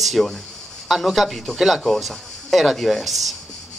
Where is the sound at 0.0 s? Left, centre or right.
Centre.